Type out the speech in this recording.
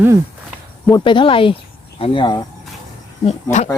หมดไปเท่าไหร่ อันนี้เหรอหมดไป